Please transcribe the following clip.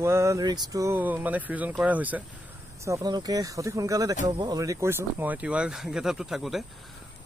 তিৱা লিৰিক্সটো মানে ফিউজন কৰা হৈছে। চ' আপোনালোকে অতি সোনকালে দেখা পাব। অলৰেডি কৈছোঁ মই তিৱা গেটআপটো থাকোঁতে।